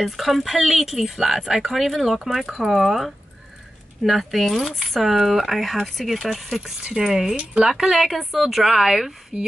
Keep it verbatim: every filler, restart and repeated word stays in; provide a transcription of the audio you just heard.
It's completely flat. I can't even lock my car. Nothing. So I have to get that fixed today. Luckily I can still drive.